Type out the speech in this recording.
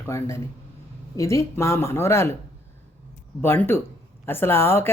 అని. ఇది మా మనవరాలు బంటు. అసలు ఆవకాయ.